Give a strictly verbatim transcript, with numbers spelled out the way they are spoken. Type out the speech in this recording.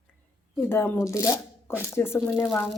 ഇതാ മുതിര കുറച്ച് ദിവസം മുന്നേ വാങ്ങി.